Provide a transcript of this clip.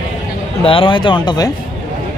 బేరం అయితే ఉంటుంది.